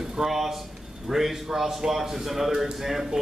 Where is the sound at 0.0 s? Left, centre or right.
Right.